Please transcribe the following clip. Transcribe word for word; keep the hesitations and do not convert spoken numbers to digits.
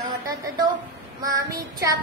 ततो मामीच्छा।